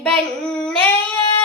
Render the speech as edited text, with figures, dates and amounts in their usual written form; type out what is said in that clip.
ಬೆಣ್ಣೆಯ.